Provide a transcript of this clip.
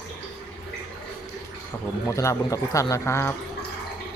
ครับผมโมทนาบุญกับทุกท่านนะครับ